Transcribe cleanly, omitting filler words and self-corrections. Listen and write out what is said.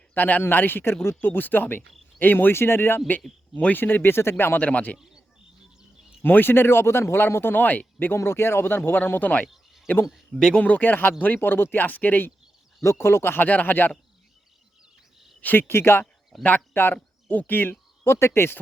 তাহলে নারী শিক্ষার গুরুত্ব বুঝতে হবে। এই মহিষী নারী বেঁচে থাকবে আমাদের মাঝে। মহিষী নারীর অবদান ভোলার মতো নয়, বেগম রোকেয়ার অবদান ভোলার মতো নয়। এবং বেগম রোকেয়ার হাত ধরেই পরবর্তী আজকের এই লক্ষ লক্ষ হাজার হাজার শিক্ষিকা, ডাক্তার, উকিল প্রত্যেকটা।